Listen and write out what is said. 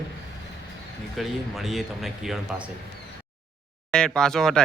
નીકળીએ, મળીએ તમને કિરણ પાસે. પાછો હટાય.